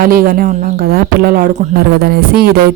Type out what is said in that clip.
ఖాళీగానే ఉన్నాం కదా, పిల్లలు ఆడుకుంటున్నారు కదా అనేసి ఇదైతే.